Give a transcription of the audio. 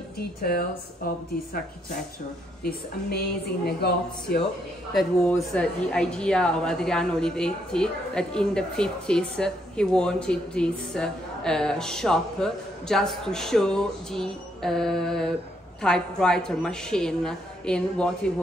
Details of this architecture, this amazing negozio that was the idea of Adriano Olivetti, that in the 50s he wanted this shop just to show the typewriter machine in what it